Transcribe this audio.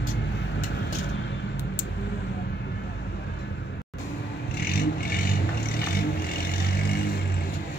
(no speech)